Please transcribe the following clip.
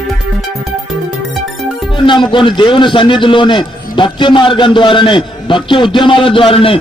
నమ్ముకొని దేవుని సన్నిధిలోనే భక్తి మార్గం ద్వారానే, భక్తి ఉద్యమాల ద్వారానే.